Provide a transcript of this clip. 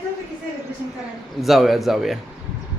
Celebration करायला. जाऊया जाऊया.